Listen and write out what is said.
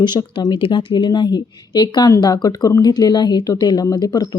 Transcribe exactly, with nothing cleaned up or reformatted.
शकता, मी ती घातलेली नाही. एक कांदा कट करून घेतलेला आहे, तो तेलामध्ये परतून.